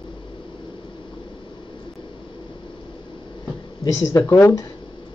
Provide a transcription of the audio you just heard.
This is the code.